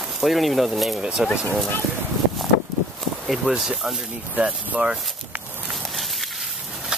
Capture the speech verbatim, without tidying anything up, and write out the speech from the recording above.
Well, you don't even know the name of it, so it doesn't really matter. It was underneath that bark.